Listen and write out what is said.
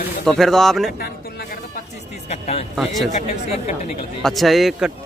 तो फिर तो आपने तुलना करें तो 25-30 कट्टा है। अच्छा। एक कट्टे में 3 कट्टे निकलते हैं। अच्छा, एक।